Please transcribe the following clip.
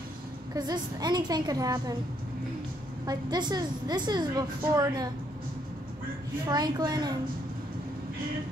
Cause this, anything could happen. Like this is before the Franklin and.